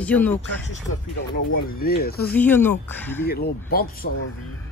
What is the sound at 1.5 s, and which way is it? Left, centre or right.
Speech, left.